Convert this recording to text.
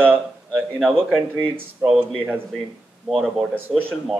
In our country, it's probably has been more about a social model.